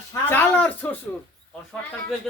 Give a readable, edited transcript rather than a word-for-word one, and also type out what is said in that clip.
শালার শ্বশুর। শর্টকাট।